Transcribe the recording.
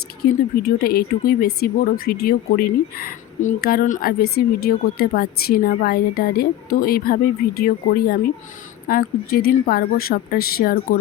কিন্তু ভিডিওটা এইটুকুই, বেশি বড় ভিডিও করিনি, কারণ আর বেশি ভিডিও করতে পারছি না বাইরে টাইরে। তো এইভাবেই ভিডিও করি আমি, আর যেদিন পারবো সবটা শেয়ার করব।